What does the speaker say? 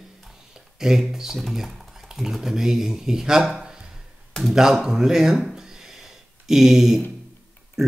Este sería, aquí lo tenéis en GitHub, DAO con Lean, y